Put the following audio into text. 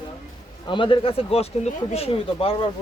আমাদের কাছে গজ কিন্তু খুবই সীমিত, বারবার।